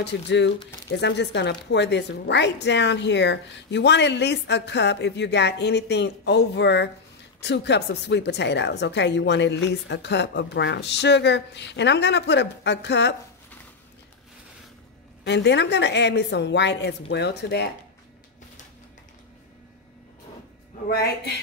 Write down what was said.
To do is I'm just going to pour this right down here. You want at least a cup if you got anything over 2 cups of sweet potatoes, okay? You want at least a cup of brown sugar. And I'm going to put a cup, and then I'm going to add me some white as well to that. All right.